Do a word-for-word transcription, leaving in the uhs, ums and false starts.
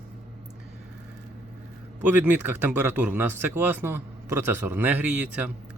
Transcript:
По відмітках температур в нас все класно, процесор не гріється.